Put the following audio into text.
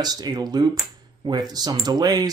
Just a loop with some delays.